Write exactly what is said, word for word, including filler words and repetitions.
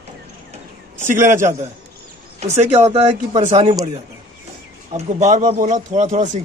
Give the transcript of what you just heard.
सीख लेना चाहता है। उससे क्या होता है कि परेशानी बढ़ जाता है। आपको बार बार बोला थोड़ा थोड़ा सीख।